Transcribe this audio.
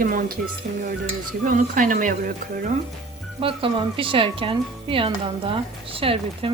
Limon kestim gördüğünüz gibi. Onu kaynamaya bırakıyorum. Baklavam pişerken bir yandan da şerbetim.